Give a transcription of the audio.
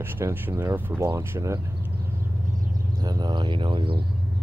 Extension there for launching it. And you know, you'll